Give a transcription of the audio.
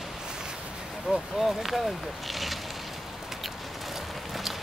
괜찮아 이제.